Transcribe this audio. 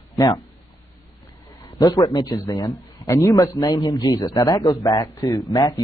Now, notice what it mentions then, and you must name him Jesus. Now that goes back to Matthew.